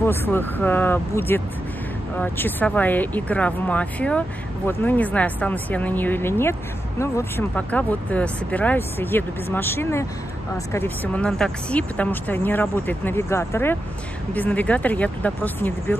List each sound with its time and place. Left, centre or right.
0.0 s speech: centre